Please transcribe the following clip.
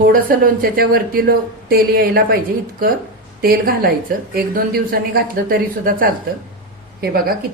थोडंसं लोणच्याच्या वरती तेल यायला पाहिजे इतकं तेल घालायचं. 1-2 दिवसांनी घातलं तरी सुद्धा चालतं. हे बघा.